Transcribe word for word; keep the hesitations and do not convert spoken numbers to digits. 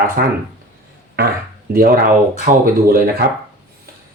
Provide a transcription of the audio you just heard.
สั้น อ่ะเดี๋ยวเราเข้าไปดูเลยนะครับ